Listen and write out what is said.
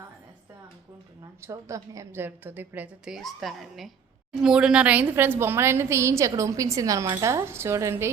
అనేస్తే అనుకుంటున్నాను. చూద్దాం ఏం జరుగుతుంది. ఇప్పుడైతే తీస్తానండి. 3:30 అయింది ఫ్రెండ్స్. బొమ్మలన్నీ తీయించి అక్కడ పంపించింది అనమాట. చూడండి.